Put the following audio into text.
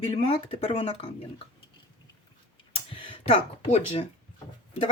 Більмак, тепер вона Кам'янка. Так, отже,